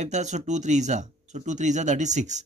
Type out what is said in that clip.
था, सो 2 3 ज़ा, so 2 3 ज़ा that is 6।